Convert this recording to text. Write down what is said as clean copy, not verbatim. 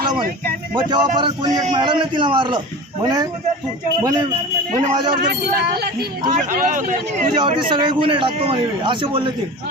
म्हणे. मग तेव्हा परत कोणी एक मॅडमने तिला मारलं. म्हणे तू म्हणे म्हणे माझ्यावर तुझ्यावरती सगळे गुन्हे टाकतो म्हणे मी, असे बोलले ते.